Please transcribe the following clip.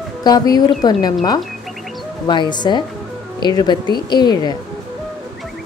കവിയൂർ പൊന്നമ്മ, വയസ്സ് 77.